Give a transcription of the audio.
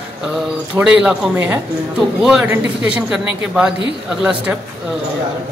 थोड़े इलाकों में है, तो वो आइडेंटिफिकेशन करने के बाद ही अगला स्टेप।